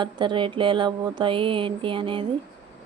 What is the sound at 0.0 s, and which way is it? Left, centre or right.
Speech, centre.